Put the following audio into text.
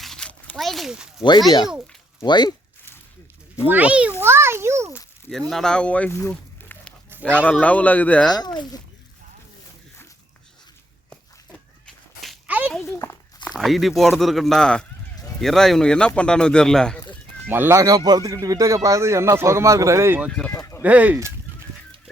YD. ஒய்டியா? Y. Y O U. என்னடா Y U? வேற level ஆகுது. ID. ID போடுறது இருக்குண்டா. இறா, இவனுக்கு என்ன பண்ணுறான்னு தெரியல. மல்லாக்கா படுத்துக்கிட்டு விட்டக்க பார்த்து என்ன சுகமா இருக்குடா. டேய் டேய்.